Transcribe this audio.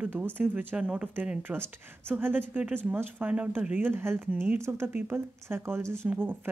To those things which are not of their interest. So health educators must find out the real health needs of the people. Psychologist उनको।